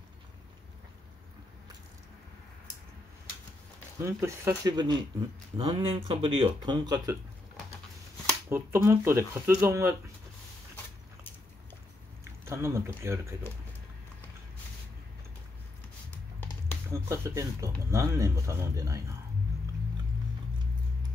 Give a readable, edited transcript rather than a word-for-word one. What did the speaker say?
ほんと久しぶりに、何年かぶりよ、とんかつ。ホットモットでカツ丼は頼むときあるけど、とんかつ弁当はもう何年も頼んでないな。